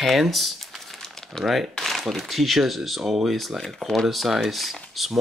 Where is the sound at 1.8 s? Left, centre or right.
Centre.